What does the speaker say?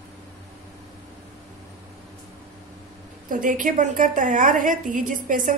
तो देखिए बनकर तैयार है तीज स्पेशल।